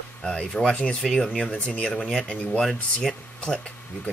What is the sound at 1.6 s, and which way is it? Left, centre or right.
Speech, left.